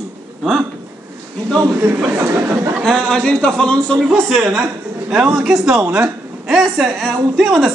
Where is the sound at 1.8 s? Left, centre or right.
Right.